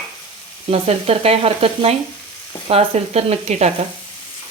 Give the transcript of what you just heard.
नसेल तर काही हरकत नाही, पण असेल तर नक्की टाका.